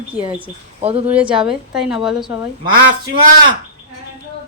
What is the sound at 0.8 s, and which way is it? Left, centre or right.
Speech, right.